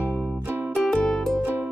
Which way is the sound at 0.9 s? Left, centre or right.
Centre.